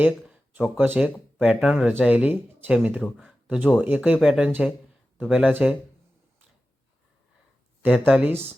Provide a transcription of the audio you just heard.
એક ચોક્કસ એક પેટર્ન રચાયેલી છે મિત્રો. તો જો, એ કઈ પેટર્ન છે? તો પહેલાં છે 43.